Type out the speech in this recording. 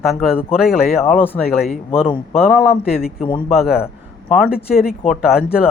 தங்களது குறைகளை, ஆலோசனைகளை வரும் 14ஆம் தேதிக்கு முன்பாக பாண்டிச்சேரி கோட்ட அஞ்சல்.